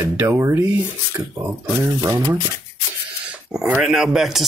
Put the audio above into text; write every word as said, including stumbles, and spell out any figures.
Doherty, good ball player, Ron Harper. All right, now back to